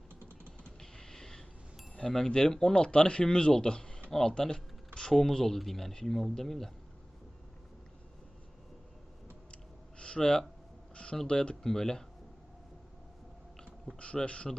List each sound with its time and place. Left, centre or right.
0.8 s a sound: centre
2.0 s speech: centre
10.0 s speech: centre
10.9 s a sound: left
11.2 s speech: centre
14.0 s a man's voice: left